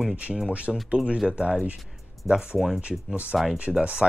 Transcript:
Bonitinho, mostrando todos os detalhes da fonte no site da